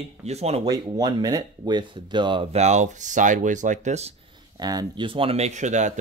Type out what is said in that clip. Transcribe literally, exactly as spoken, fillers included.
You just wanna wait one minute with the valve sideways like this, and you just wanna make sure that the